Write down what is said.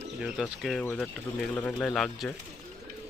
যেহেতু আজকে ওয়েদারটা একটু মেঘলা মেঘলাই লাগছে।